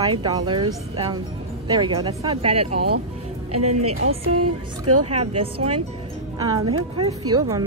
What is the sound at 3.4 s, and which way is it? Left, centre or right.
Speech, right.